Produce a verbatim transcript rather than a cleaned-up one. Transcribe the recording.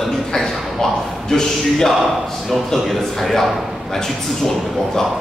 能力太强的话，你就需要使用特别的材料来去制作你的光罩。